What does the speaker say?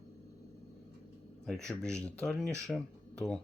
А якщо більш детальніше, то